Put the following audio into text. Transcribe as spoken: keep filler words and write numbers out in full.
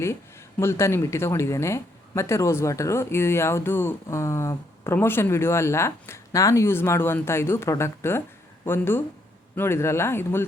ಮುಲ್ತಾನಿ ಮಿಟ್ಟಿ ತೊಗೊಂಡಿದ್ದೇನೆ ಮತ್ತು rose water. ಇದು ಯಾವುದು ಪ್ರಮೋಷನ್ ವಿಡಿಯೋ ಅಲ್ಲ, ನಾನು ಯೂಸ್ ಮಾಡುವಂಥ ಇದು ಪ್ರಾಡಕ್ಟ್. ಒಂದು ನೋಡಿದ್ರಲ್ಲ, ಇದು ಮುಲ್.